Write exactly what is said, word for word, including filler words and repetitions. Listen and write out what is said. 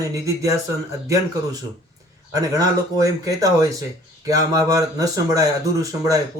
નિધિધ્યાસન અધ્યયન કરું છું. અને ઘણા લોકો એમ કહેતા હોય છે કે આ મહાભારત ન સંભળાય, અધૂરું સંભળાય.